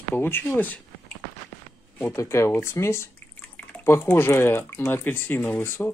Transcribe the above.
Получилась вот такая вот смесь, похожая на апельсиновый сок.